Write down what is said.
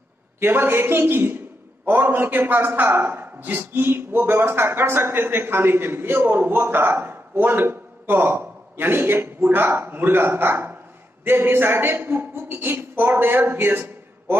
केवल एक ही चीज और उनके पास था जिसकी वो व्यवस्था कर सकते थे खाने के लिए, और वो था ओल्ड कॉक, यानी एक बूढ़ा मुर्गा था। They decided to cook it for their guest. और